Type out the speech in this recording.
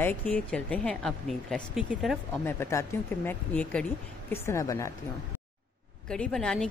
कि चलते हैं अपनी रेसिपी की तरफ और मैं बताती हूँ कि मैं ये कढ़ी किस तरह बनाती हूँ। कढ़ी बनाने।